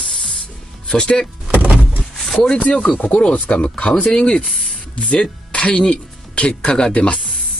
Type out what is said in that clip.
そして、効率よく心をつかむカウンセリング術。絶対に結果が出ます。